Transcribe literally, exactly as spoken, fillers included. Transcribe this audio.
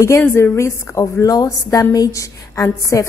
Against the risk of loss, damage, and theft.